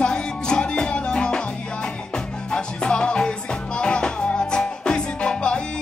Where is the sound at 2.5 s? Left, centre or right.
Centre.